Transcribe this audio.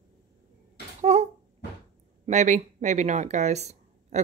Oh, maybe, maybe not, guys.